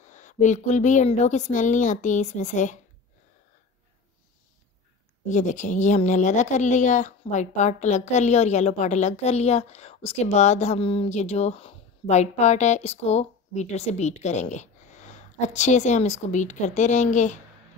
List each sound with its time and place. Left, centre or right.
0.0 s a woman's voice: left
5.3 s speech: left